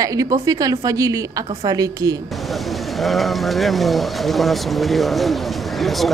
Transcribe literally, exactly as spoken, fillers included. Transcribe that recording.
Na ilipofika alfajiri akafariki. Uh, marehemu alikuwa anasumbuliwa na sukari.